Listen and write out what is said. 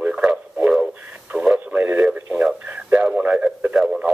Across the world, from WrestleMania to everything else. That one, I put that one.